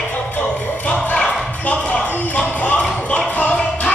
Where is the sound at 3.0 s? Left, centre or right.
Left.